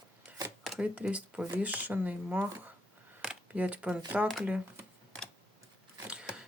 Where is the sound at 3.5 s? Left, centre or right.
Right.